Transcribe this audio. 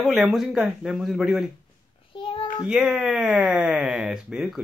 वो लेमोजिन का है, लेमोजिन बड़ी वाली। यस बिल्कुल।